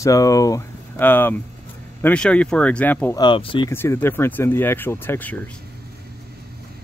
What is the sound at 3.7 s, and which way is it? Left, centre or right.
Speech, centre.